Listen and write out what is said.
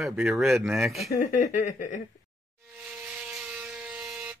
Be a redneck.